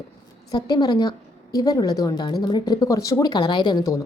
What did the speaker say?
സത്യം പറഞ്ഞാൽ ഇവരുള്ളത് കൊണ്ടാണ് നമ്മുടെ ട്രിപ്പ് കുറച്ചുകൂടി കളറായതെന്ന് തോന്നും.